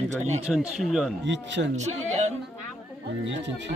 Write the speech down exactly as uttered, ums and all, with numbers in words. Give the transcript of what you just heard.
그러니까 이천칠 년. 이천, 음, 이천칠.